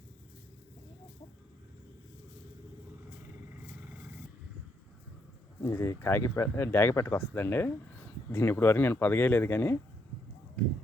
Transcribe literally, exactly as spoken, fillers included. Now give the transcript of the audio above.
ఇది కాకి డాగ పెట్టకు వస్తుందండి. దీన్ని ఇప్పటి వరకు నేను పదగేయలేదు కానీ.